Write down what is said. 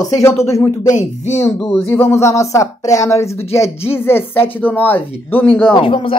Sejam todos muito bem-vindos e vamos à nossa pré-análise do dia 17/9, domingão, onde vamos